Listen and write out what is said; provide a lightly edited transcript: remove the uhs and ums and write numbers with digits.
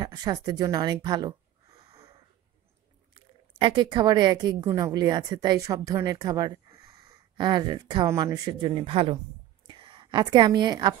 স্বাস্থ্যের জন্য অনেক ভালো। এক এক খাবারে এক এক গুণাবলী আছে, তাই সব ধরনের খাবার আর খাওয়া মানুষের জন্য ভালো। আজকে আমি।